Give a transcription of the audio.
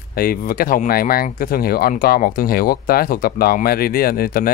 Thì cái thùng này mang cái thương hiệu Encore, một thương hiệu quốc tế thuộc tập đoàn Meridian.